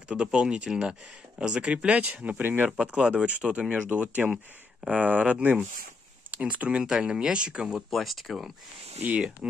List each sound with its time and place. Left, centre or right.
0.1 s speech: centre
2.8 s speech: centre
7.9 s speech: centre
9.0 s speech: centre